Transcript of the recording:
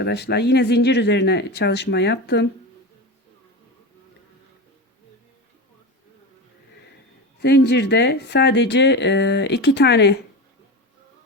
Arkadaşlar yine zincir üzerine çalışma yaptım. Zincirde sadece iki tane.